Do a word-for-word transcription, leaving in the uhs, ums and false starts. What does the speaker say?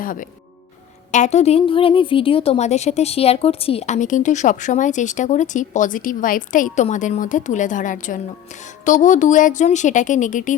হবে। এতদিন ধরে আমি ভিডিও তোমাদের সাথে শেয়ার করছি, আমি কিন্তু সবসময় চেষ্টা করেছি পজিটিভ ভাইবসটাই তোমাদের মধ্যে তুলে ধরার জন্য। তবুও দু একজন সেটাকে নেগেটিভ।